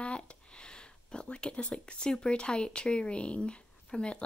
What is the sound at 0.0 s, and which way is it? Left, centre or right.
Speech, left.